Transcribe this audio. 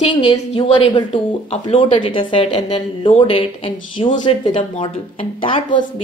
Thing is, you were able to upload a dataset and then load it and use it with a model, and that was